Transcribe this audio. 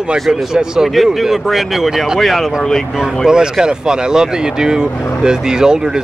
My goodness, that's so new. We did do a brand new one, yeah, way out of our league normally. Well, that's kind of fun. I love that you do these older